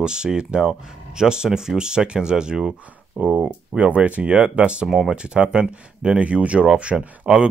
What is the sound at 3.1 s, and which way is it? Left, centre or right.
Speech, right.